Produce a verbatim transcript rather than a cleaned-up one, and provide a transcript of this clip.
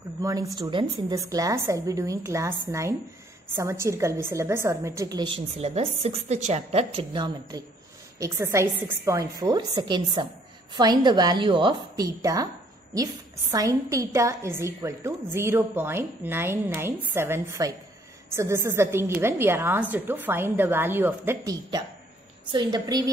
Good morning students. In this class, I'll be doing class nine Samacheer Kalvi syllabus or matriculation syllabus, sixth chapter trigonometry. Exercise six point four, second sum. Find the value of theta if sin theta is equal to zero point nine nine seven five. So this is the thing given. We are asked to find the value of the theta. So in the previous